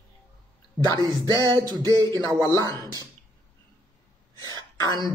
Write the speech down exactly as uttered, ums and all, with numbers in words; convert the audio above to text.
That is there today in our land. And